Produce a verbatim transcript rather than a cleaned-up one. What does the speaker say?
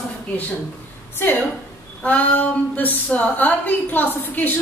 Classification. So, um, this uh, early classification.